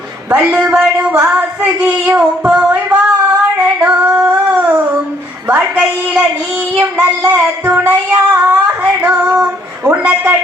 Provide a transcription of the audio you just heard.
வள்ளுவனும் வாசுகியும் போல் வாழணும். வாழ்க்கையில நீயும் நல்ல துணையாகணும். உன்னை.